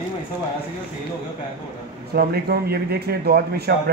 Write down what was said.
अस्सलाम वालेकुम। ये भी देख लें, दो आदमी शाह।